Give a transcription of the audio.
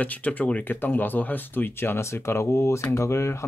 직접적으로 이렇게 딱 놔서 할 수도 있지 않았을까라고 생각을.